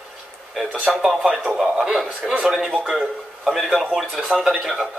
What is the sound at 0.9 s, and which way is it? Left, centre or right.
Speech, centre.